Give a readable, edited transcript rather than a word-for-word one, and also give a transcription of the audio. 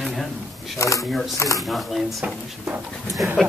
Manhattan. We shot it in New York City, not Lansing, Michigan.